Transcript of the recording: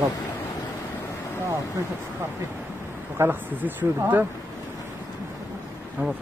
وقال خصك تزيد شوية قدام.